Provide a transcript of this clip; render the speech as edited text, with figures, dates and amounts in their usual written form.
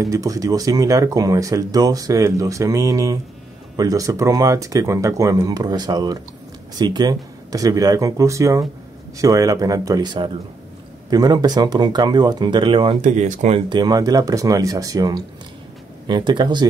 Dispositivo similar como es el 12, el 12 mini o el 12 Pro Max, que cuentan con el mismo procesador. Así que te servirá de conclusión si vale la pena actualizarlo. Primero empecemos por un cambio bastante relevante, que es con el tema de la personalización. En este caso, si